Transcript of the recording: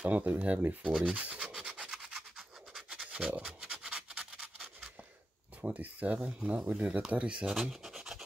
I don't think we have any 40s. So 27. No, we need a 37.